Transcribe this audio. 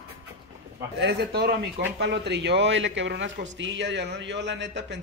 Ese toro a mi compa lo trilló y le quebró unas costillas. Yo la neta pensé.